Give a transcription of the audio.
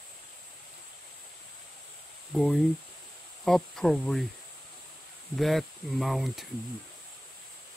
Going up probably that mountain.